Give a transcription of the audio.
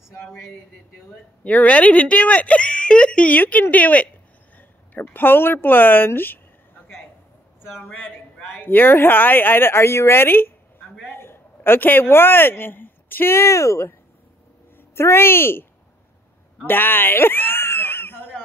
So I'm ready to do it? You're ready to do it. You can do it. Her polar plunge. Okay, so I'm ready, right? Are you ready? I'm ready. Okay, 1, 2, 3. Dive. Hold on.